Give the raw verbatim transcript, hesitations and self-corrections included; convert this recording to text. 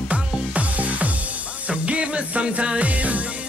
So give me some time.